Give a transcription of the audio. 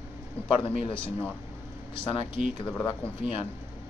Un par de miles, Señor, que están aquí, que de verdad confían.